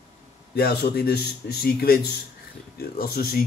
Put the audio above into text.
Ja, een soort in de sequence. Als een.